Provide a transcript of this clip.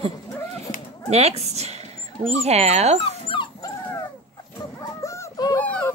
Next, we have